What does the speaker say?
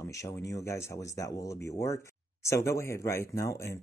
I'm showing you guys how is that will be work. So go ahead right now and